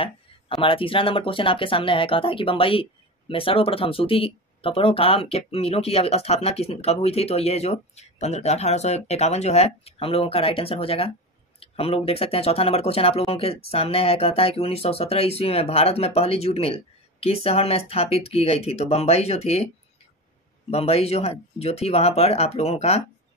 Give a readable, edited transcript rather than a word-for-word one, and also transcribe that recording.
हमारा तीसरा number question आपके सामने है, कहता है कि बम्बई में सर्वप्रथम सूती कपड़ों का के मिलों की स्थापना कब हुई थी? तो ये जो 1851 जो है हम लोगों का राइट आंसर हो जाएगा। हम लोग देख सकते हैं चौथा नंबर क्वेश्चन आप लोगों के सामने है, कहता है कि 1917 ईस्वी में भारत में पहली जूट मिल किस शहर में स्थापित की गई थी? तो बम्बई जो थी वहां पर आप लोगों का।